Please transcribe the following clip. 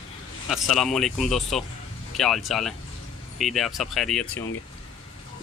अस्सलाम वालेकुम दोस्तों, क्या हाल चाल है? उम्मीद है आप सब खैरियत से होंगे।